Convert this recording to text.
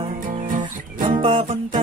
Walang papunta.